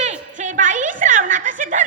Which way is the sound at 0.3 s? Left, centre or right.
Right.